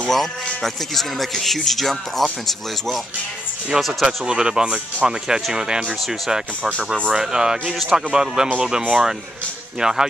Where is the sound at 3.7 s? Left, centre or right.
Centre.